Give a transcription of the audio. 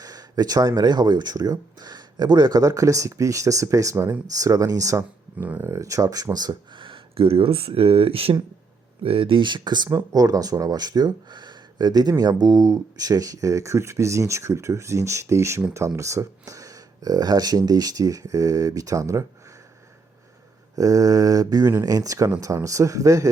Ve Chimera'yı havaya uçuruyor. Buraya kadar klasik bir işte Spaceman'in sıradan insan çarpışması görüyoruz. İşin değişik kısmı oradan sonra başlıyor. Dedim ya bu şey kült bir Tzeentch kültü. Tzeentch değişimin tanrısı. Her şeyin değiştiği bir tanrı. Büyünün, entrikanın tanrısı ve